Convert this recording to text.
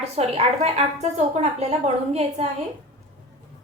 8 bye 8चा चौकोन आपल्याला बनवून घ्यायचा आहे.